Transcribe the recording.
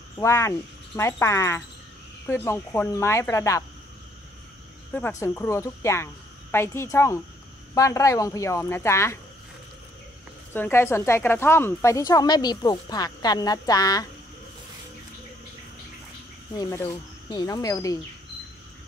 ว่าน ไม้ป่า พืชมงคลไม้ประดับ พืชผักสวนครัวทุกอย่างไปที่ช่องบ้านไร่วังพยอมนะจ๊ะ ส่วนใครสนใจกระท่อมไปที่ช่องแม่บีปลูกผักกันนะจ๊ะ นี่มาดู นี่น้องเมลดี